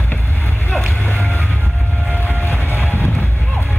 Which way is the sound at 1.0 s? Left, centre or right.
Left.